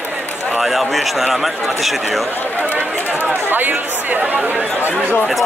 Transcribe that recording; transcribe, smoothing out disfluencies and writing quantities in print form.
Hala bu yaşına rağmen ateş ediyor. Hayırlısı. Evet.